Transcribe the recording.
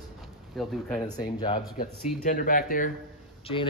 They'll do kind of the same jobs. You got the seed tender back there. J&M.